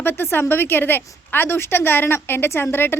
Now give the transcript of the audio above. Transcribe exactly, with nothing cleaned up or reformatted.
ആപത്ത് സംഭവിക്കരുതേ. ആ ദുഷ്ടം കാരണം എന്റെ ചന്ദ്രേട്ടൻ.